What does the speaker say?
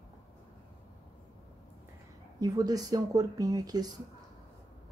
E vou descer um corpinho aqui assim.